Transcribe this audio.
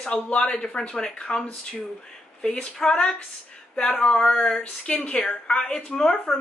A lot of difference when it comes to face products that are skincare. It's more for